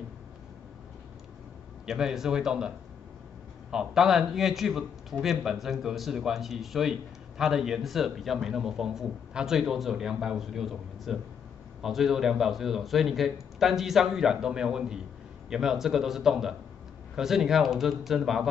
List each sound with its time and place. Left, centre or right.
1.9 s speech: centre
3.7 s speech: centre